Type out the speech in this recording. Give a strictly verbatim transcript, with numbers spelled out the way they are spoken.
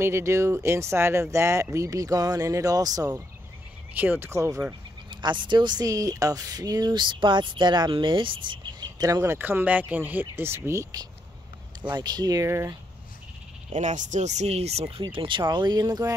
Me to do inside of that Weed B Gon, and it also killed the clover. I still see a few spots that I missed that I'm gonna come back and hit this week, like here, and I still see some creeping Charlie in the grass.